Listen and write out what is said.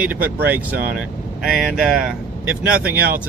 Need to put brakes on it. And if nothing else,